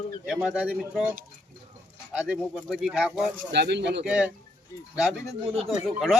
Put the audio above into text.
જય માતાજી મિત્રો, આજે હું પરબતજી ઠાકોર, કેમ કે દાબીને જ બોલું તો છું ઘણો.